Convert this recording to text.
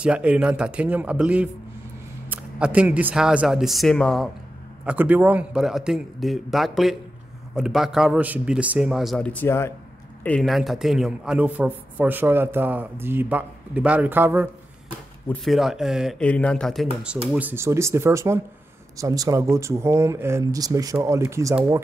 TI-89 Titanium, I believe. I think this has the same, I could be wrong, but I think the back plate or the back cover should be the same as the TI-89 Titanium. I know for sure that the battery cover would fit 89 Titanium. So we'll see. So this is the first one. So I'm just gonna go to home and just make sure all the keys are working.